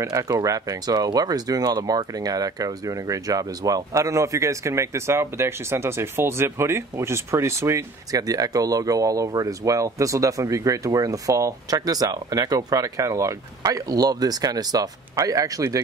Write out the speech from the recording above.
And Ecko wrapping. So whoever is doing all the marketing at Ecko is doing a great job as well. I don't know if you guys can make this out, but they actually sent us a full zip hoodie, which is pretty sweet. It's got the Ecko logo all over it as well. This will definitely be great to wear in the fall. Check this out, an Ecko product catalog. I love this kind of stuff. I actually dig